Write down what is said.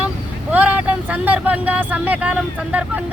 పోరాటం సందర్భంగా, సమ్మెకాలం సందర్భంగా.